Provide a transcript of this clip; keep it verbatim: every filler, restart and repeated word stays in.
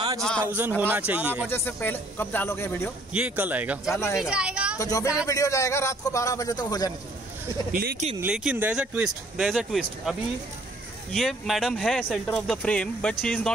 पाँच थाउजेंड होना चाहिए। बारह बजे से पहले। कब डालोगे वीडियो? ये कल आएगा। कल आएगा। जाएगा। तो जो भी वीडियो जाएगा, रात को बारह बजे तक हो जानी चाहिए। लेकिन लेकिन there is a twist, there is a twist. अभी ये मैडम है center of the frame, but she is not.